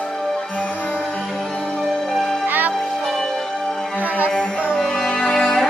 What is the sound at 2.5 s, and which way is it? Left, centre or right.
Music, right.